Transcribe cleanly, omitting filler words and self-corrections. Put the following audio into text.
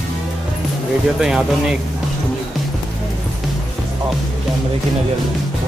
Video तो यहाँ तो नहीं, आप कैमरे की नज़र में।